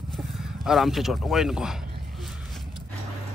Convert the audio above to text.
आराम से छोड़ूंगा इनको।